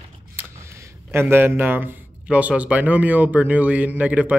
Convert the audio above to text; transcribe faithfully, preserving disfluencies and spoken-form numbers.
And then um, it also has binomial, Bernoulli, negative binomial.